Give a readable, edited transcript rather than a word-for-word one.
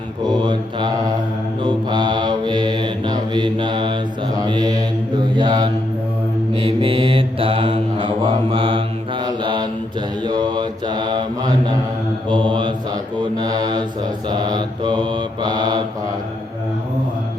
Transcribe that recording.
buddhānubhāvena vināsamentu. Yandunnimittaṃ avamaṅgalañca yo cāmanāpo sakuṇassa saddo pāpaggaho